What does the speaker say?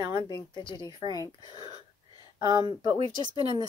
Now I'm being fidgety Frank. But we've just been in the